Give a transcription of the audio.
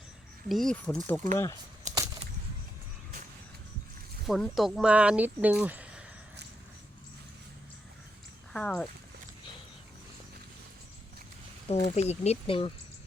ดีฝนตกมา ฝนตกมานิดนึง ข้าว โตไปอีกนิดนึง